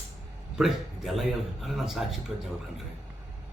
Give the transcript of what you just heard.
ಬಿಡಿ, ಇದೆಲ್ಲ ಹೇಳಿ. ಅರೆ, ನಾನು ಸಾಕ್ಷಿ ಪ್ರಜ್ಞೆ ಉಳ್ಕೊಂಡ್ರೆ.